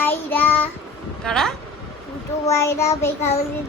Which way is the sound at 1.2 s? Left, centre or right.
Centre.